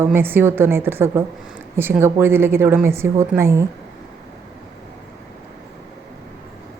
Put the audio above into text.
Messi होतं, नाही तर सगळं. हे शेंगापोळी दिलं की तेवढं मेसी होत नाही.